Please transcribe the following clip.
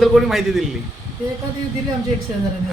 कोणी माहिती दिली? ते एखादी दिली आमच्या एक शेजाऱ्याने.